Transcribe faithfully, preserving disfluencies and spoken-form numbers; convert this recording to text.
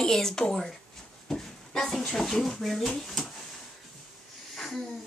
Is bored. Nothing to do, really. Hmm.